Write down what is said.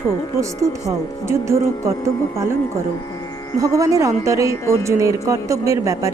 প্রস্তুত হও, যুদ্ধরূপ কর্তব্য পালন করো। ভগবানের অন্তরে অর্জুনের কর্তব্যের ব্যাপারে।